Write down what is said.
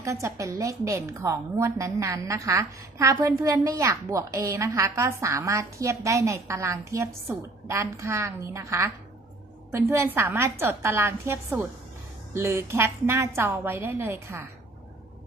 ก็จะเป็นเลขเด่นของงวดนั้นๆนะคะ ถ้าเพื่อนๆไม่อยากบวกเองนะคะ ก็สามารถเทียบได้ในตารางเทียบสูตรด้านข้างนี้นะคะ เพื่อนๆสามารถจดตารางเทียบสูตร หรือแคปหน้าจอไว้ได้เลยค่ะ